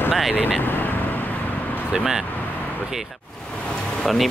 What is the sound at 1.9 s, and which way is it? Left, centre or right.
Speech, centre.